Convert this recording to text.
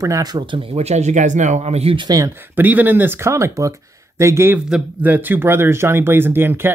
Supernatural to me, which, as you guys know, I'm a huge fan. But even in this comic book, they gave the two brothers, Johnny Blaze and Dan Kett,